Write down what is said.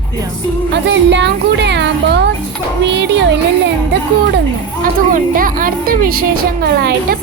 അതെല്ലാം കൂടെ ആകുമ്പോൾ വീഡിയോയിൽ ലെന്ത് കൂടുന്നു. അതുകൊണ്ട് അടുത്ത വിശേഷങ്ങളായിട്ട്.